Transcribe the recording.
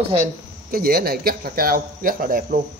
Sen cái dĩa này rất là cao, rất là đẹp luôn.